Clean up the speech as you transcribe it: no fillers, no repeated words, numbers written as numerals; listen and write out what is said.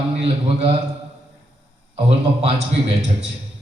લગભગ આ અવલમાં પાંચમી બેઠક છે.